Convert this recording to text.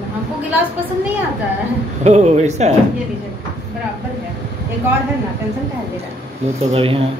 हमको गिलास पसंद नहीं आता है। ओ ऐसा है। ये लीजिए, बराबर है। एक और है ना, टेंशन का है मेरा। लो तो बढ़िया।